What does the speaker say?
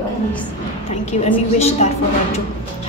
Yes, thank you, and we wish that for her too.